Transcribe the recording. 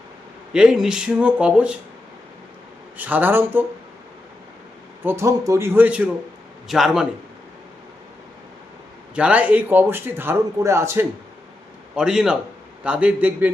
এই নৃসিংহ কবচ সাধারণত প্রথম তৈরি হয়েছিল জার্মানি। যারা এই কবচটি ধারণ করে আছেন অরিজিনাল, তাদের দেখবেন।